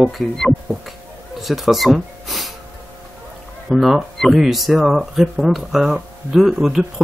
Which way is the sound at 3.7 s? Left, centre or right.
Centre.